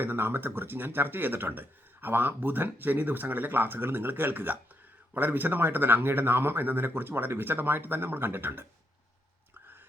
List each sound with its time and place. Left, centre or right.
0.0 s a man's voice: right